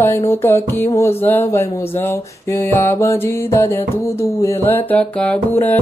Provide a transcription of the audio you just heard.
Vai no toque, mozão, vai mozão. Eu e a bandida dentro do Elantra carburando.